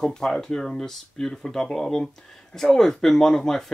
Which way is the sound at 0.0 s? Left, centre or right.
Centre.